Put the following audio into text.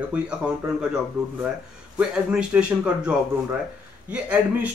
कोई अकाउंटेंट का जॉब ढूंढ रहा है, कोई एडमिनिस्ट्रेशन का जॉब ढूंढ रहा है। ये।